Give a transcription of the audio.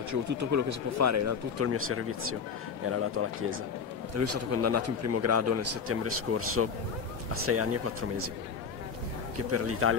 Facevo tutto quello che si può fare, era tutto il mio servizio, era dato alla Chiesa. E lui è stato condannato in primo grado nel settembre scorso a 6 anni e 4 mesi, che per l'Italia